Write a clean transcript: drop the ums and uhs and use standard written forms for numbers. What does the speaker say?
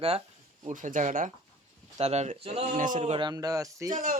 উর্ফের জায়গাটা তারার নেসের ঘরে আমরা আসছি।